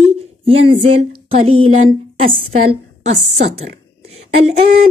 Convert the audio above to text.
ينزل قليلا أسفل السطر. الآن.